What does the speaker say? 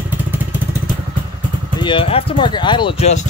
The aftermarket idle adjuster